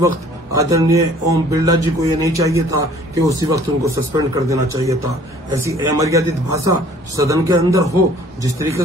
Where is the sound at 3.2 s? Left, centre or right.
Centre.